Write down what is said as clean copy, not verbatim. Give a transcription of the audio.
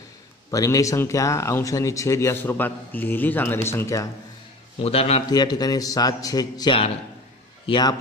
परिमेय संख्या अंश आणि छेद या स्वरूपात लिहिली जाणारी संख्या. उदाहरणार्थ या ठिकाणी 7/4 या.